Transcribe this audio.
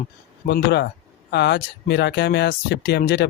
বন্ধুরা, আজ মিরাক্যাম S 50 mg।